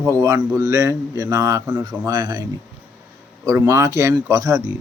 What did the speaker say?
ভগবান বললেন যে না, এখনো সময় হয়নি, ওর মাকে আমি কথা দিই।